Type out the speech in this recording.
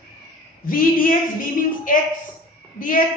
V dx, v means x dx.